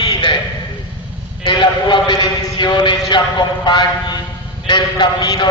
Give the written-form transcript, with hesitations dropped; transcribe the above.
E la tua benedizione ci accompagni nel cammino.